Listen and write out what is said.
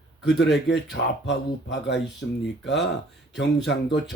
그들에게 좌파 우파가 있습니까? 경상도.